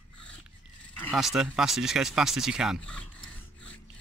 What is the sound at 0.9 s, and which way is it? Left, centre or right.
Speech, centre.